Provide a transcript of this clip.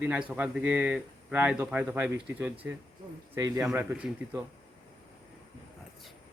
দিন আজ সকাল থেকে প্রায় দফায় দফায় বৃষ্টি চলছে, সেই নিয়ে আমরা একটু চিন্তিত। আচ্ছা।